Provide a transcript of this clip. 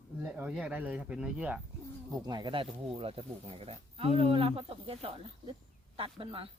เราแยกได้เลยถ้าเป็นเนื้อเยื่อปลูกไงก็ได้ตัวผู้เราจะปลูกไงก็ได้ เอาเวลาผสมเกสรนะหรือตัดมันมา